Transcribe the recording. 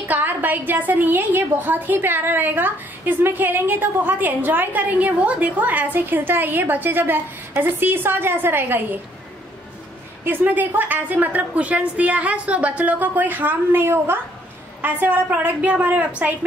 Car bike जैसा नहीं है, ये बहुत ही प्यारा रहेगा। इसमें खेलेंगे तो बहुत ही एंजॉय करेंगे वो। देखो ऐसे खेलता है ये बच्चे, जब ऐसे सीसॉ जैसा रहेगा ये। इसमें देखो ऐसे मतलब कुशन्स दिया है, सो बच्चों को कोई हार्म नहीं होगा। ऐसे वाला प्रोडक्ट भी हमारे वेबसाइट में।